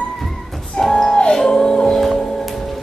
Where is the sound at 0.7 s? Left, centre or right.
Centre.